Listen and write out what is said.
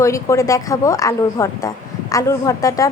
তৈরি করে দেখাবো আলুর ভর্তা। আলুর ভর্তাটা।